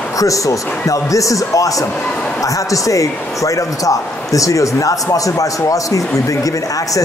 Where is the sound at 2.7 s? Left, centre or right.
Left.